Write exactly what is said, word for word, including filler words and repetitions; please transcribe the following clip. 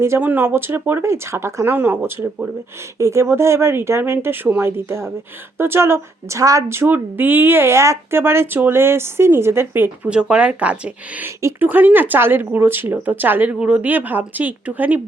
যেমন ন বছরে পড়বে, এই ঝাঁটাখানাও ন বছরে পড়বে। একে বোধহয় এবার রিটায়ারমেন্টের সময় দিতে হবে। তো চলো, ঝাড় ঝুট দিয়ে একেবারে চলে এসেছি নিজেদের পেট পুজো করার কাজে। একটুখানি না চালের গুঁড়ো ছিল, তো চালের গুঁড়ো দিয়ে ভাবছি একটুখানি।